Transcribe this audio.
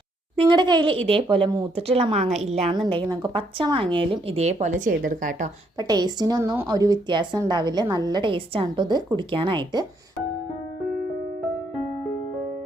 നിങ്ങളുടെ കയ്യിൽ ഇതേപോലെ മൂത്തിട്ടുള്ള മാങ്ങ ഇല്ലാന്നുണ്ടെങ്കിൽ നമുക്ക് പച്ച മാങ്ങയിലും ഇതേപോലെ ചെയ്തെടുക്കാം കേട്ടോ. അപ്പോൾ ടേസ്റ്റിനൊന്നും ഒരു വ്യത്യാസം ഉണ്ടാവില്ല, നല്ല ടേസ്റ്റാണ് കേട്ടോ ഇത് കുടിക്കാനായിട്ട്.